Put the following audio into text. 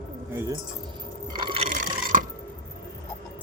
এই যে।